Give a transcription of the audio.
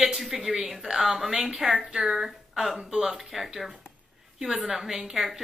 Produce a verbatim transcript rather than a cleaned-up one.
Get two figurines. Um, a main character, um, beloved character. He wasn't a main character.